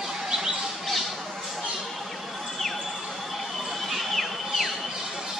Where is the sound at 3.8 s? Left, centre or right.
Centre.